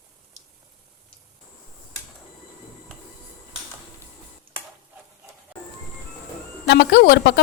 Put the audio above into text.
நமக்கு ஒரு பக்கம்.